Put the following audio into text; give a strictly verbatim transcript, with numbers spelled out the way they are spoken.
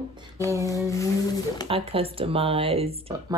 And I customized my